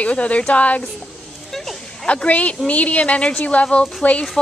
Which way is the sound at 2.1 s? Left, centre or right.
Left.